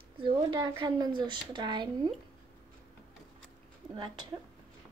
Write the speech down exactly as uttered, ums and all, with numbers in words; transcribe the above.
So, da kann man so schreiben. Warte.